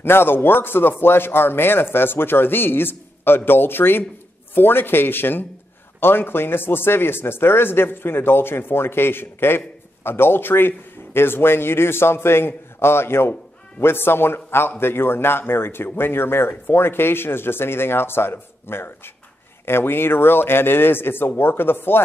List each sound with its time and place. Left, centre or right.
0.0 s a man's voice: left